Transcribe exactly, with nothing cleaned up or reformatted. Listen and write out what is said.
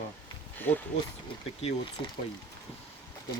От ось от такі от сухпаї.